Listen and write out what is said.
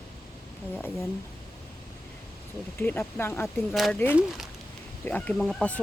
Kaya ayan. So, clean up na ang ating garden. Ito yung aking mga paso.